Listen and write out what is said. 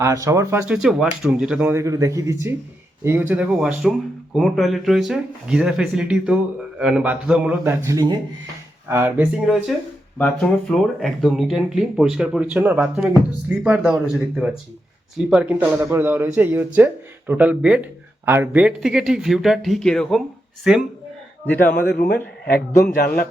আর সবার ফার্স্ট হচ্ছে ওয়াশরুম, যেটা তোমাদেরকে একটু দেখিয়ে দিচ্ছি। এই হচ্ছে দেখো ওয়াশরুম, কোমর টয়লেট রয়েছে, গিজার ফেসিলিটি তো মানে বাধ্যতামূলক দার্জিলিংয়ে। আর বেসিং রয়েছে, বাথরুমের ফ্লোর একদম neat and clean, পরিষ্কার পরিচ্ছন্ন। আর বাথরুমে কিন্তু স্লিপার দেওয়া রয়েছে, দেখতে পাচ্ছি স্লিপার কিন্তু আলাদা করে দেওয়া রয়েছে। এই হচ্ছে টোটাল বেড। আর বেড থেকে ঠিক ভিউটা ঠিক এরকম সেম, যেটা আমাদের রুমের একদম জানলা।